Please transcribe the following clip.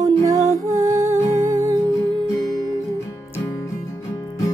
นั้น